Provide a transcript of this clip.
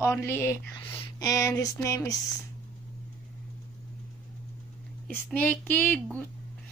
Only, and his name is Sneaky.